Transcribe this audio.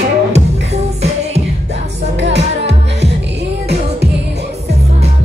Cansei da sua cara e do que você fala.